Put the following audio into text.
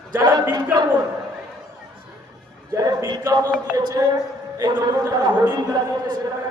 যারা বিজ্ঞাপন দিয়েছে, এই ধরুন যারা হোর্ডিং লাগিয়েছে, সেখানে।